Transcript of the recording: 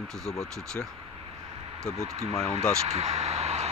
Czy zobaczycie, te budki mają daszki.